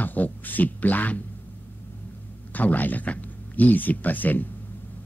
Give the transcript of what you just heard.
60 ล้าน เท่าไหร่ล่ะครับ 20%